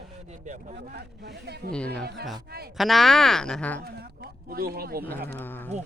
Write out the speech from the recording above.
นี่นะครับคณะนะฮะ มาดูของผมนะครับ อ่า